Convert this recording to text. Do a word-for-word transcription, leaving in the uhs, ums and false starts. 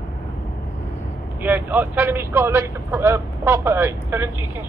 Yeah, uh, tell him he's got to leave the pro- uh, property. Tell him he can.